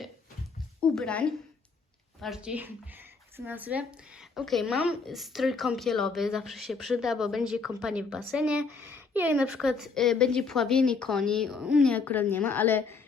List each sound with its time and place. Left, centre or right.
0.8 s a woman's voice: centre